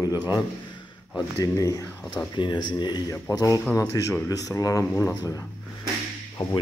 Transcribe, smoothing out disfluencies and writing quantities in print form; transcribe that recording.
Qo'yilgan отдельный отопление siga ega. Потолок натяжной, lyustralar ham o'rnatilgan.